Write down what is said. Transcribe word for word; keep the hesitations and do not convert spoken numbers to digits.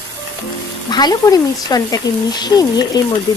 ভালো করে মিশ্রণটাকে মিশিয়ে নিয়ে এর মধ্যে।